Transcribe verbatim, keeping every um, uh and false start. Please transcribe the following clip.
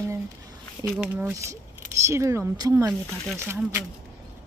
이거 뭐 씨, 씨를 엄청 많이 받아서 한번.